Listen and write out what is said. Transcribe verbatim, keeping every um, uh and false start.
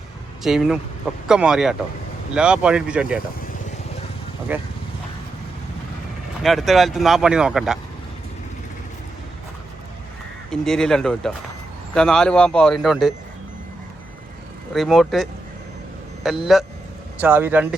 ചെയിനും ഒക്കെ മാറിയാട്ടോ. എല്ലാ പണി എടുപ്പിച്ച വണ്ടി കേട്ടോ. ഓക്കെ, ഞാൻ അടുത്ത കാലത്തൊന്നും ആ പണി നോക്കണ്ട. ഇന്റീരിയർ ഉണ്ട് കേട്ടോ. ഇതാ നാല് ഭാഗം പവർ വിൻഡോ ഉണ്ട്. റിമോട്ട് എല്ലാ ചാവി രണ്ട്.